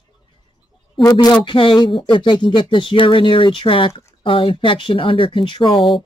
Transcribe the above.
will be okay if they can get this urinary tract infection under control.